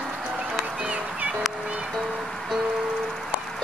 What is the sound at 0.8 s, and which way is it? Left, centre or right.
Music, right.